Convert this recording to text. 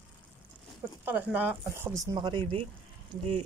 بالطبع مع الخبز المغربي اللي.